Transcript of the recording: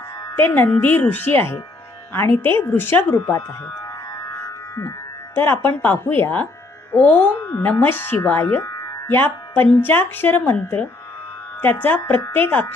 ते नंदी ऋषी आहेत आणि ते वृषभ रूपात आहेत. तर आपण पाहूया ओम नमः शिवाय या पंचाक्षर मंत्र, त्याचा प्रत्येक.